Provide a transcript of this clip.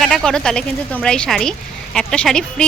কেনাকাটা করো তাহলে কিন্তু তোমরা এই শাড়ি, একটা শাড়ি ফ্রি।